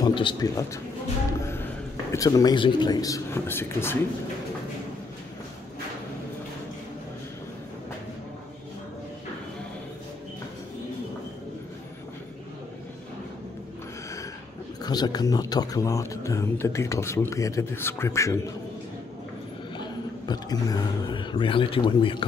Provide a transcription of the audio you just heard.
Pontius Pilate. It's an amazing place, as you can see. Because I cannot talk a lot, then the details will be at the description. But in reality, when we are